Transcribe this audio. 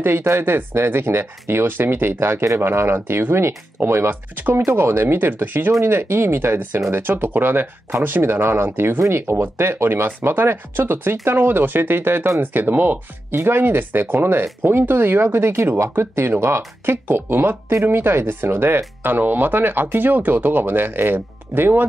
ていただいてですね、ぜひね、利用してみていただければな、なんていうふうに思います。口コミとかをね、見てると非常にね、いいみたいですので、ちょっとこれはね、楽しみだな、なんていうふうに思っております。またね、ちょっとツイッターの方で教えていただいたんですけども、意外にですね、このね、ポイントで予約できる枠っていうのが結構埋まってるみたいですので、またね、空き状況とかもね、電話